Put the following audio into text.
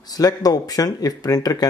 Select the option if printer can